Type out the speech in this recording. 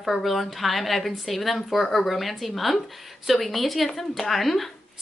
For a really long time, and I've been saving them for a romancy month, so we need to get them done.